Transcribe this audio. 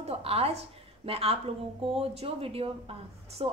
तो आज मैं आप लोगों को जो वीडियो